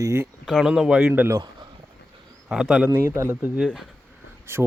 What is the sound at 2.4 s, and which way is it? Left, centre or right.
Speech, centre.